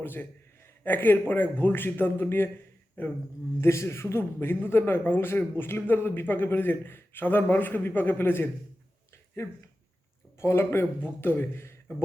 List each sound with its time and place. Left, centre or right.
0.0 s a man's voice: left
3.6 s a man's voice: left